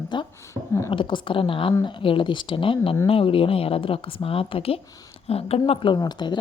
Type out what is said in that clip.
ಅಂತ. ಅದಕ್ಕೋಸ್ಕರ ನಾನು ಹೇಳೋದಿಷ್ಟೇ, ನನ್ನ ವೀಡಿಯೋನ ಯಾರಾದರೂ ಅಕಸ್ಮಾತಾಗಿ ಗಂಡು ಮಕ್ಕಳು ನೋಡ್ತಾಯಿದ್ರೆ.